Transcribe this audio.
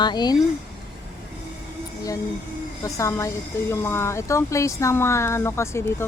Ayan, kasama ito yung mga, ito ang place ng mga ano kasi dito.